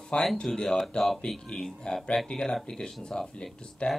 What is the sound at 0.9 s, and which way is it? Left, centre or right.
Speech, centre.